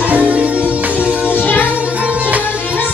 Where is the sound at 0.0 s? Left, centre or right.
Right.